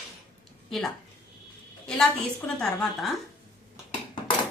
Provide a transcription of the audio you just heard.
ఇలా తీసుకున్న తర్వాత.